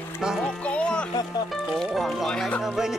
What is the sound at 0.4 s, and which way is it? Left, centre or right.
Music, left.